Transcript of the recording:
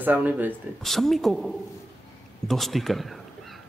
साहब नहीं भेजते। सम्मी को दोस्ती करें।